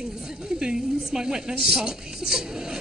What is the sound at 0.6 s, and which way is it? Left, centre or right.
A woman's voice, centre.